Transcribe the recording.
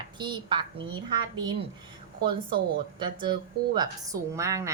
ที่ปักนี้ธาตุดิน คนโสดจะเจอคู่แบบสูงมากนะ